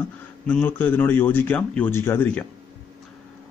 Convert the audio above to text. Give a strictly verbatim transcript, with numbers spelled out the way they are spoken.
നിങ്ങൾക്ക് ഇതിനോട് യോജിക്കാം, യോജിക്കാതിരിക്കാം.